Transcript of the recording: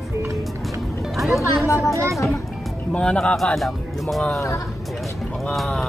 Mga nakakaalam, yung mga